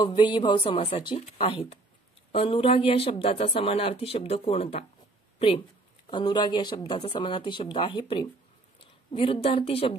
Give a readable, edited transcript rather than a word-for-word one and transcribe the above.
अव्ययीभाव समासाची आहेत. अनुराग या शब्दाचा समानार्थी शब्द कोणता? प्रेम. अनुराग या शब्दाचा समानार्थी शब्द आहे प्रेम. विरुद्धार्थी शब्द.